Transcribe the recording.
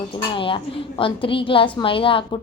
ಒಂದು 3 ಗ್ಲಾಸ್ ಮೈದಾ ಹಾಕ್ಬಿಟ್ಟು.